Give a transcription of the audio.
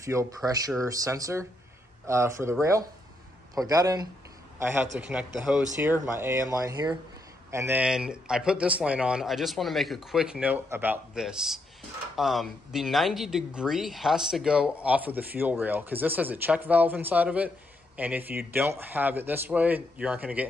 Fuel pressure sensor for the rail. Plug that in. I have to connect the hose here, my AN line here, and then I put this line on. I just want to make a quick note about this. The 90 degree has to go off of the fuel rail because this has a check valve inside of it. And if you don't have it this way, you aren't going to get